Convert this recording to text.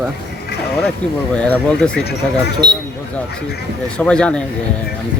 ওরা কি বলবো, এরা বলতেছে কোথায় যাচ্ছ, আমি যাচ্ছি, সবাই জানে যে আমি।